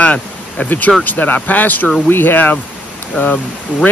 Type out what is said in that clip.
At the church that I pastor, we have